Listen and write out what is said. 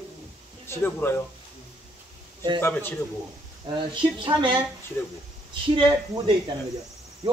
7에 9라요. 13에 7에 9. 13에 7에 9. 7에 9 돼 있다는 거죠.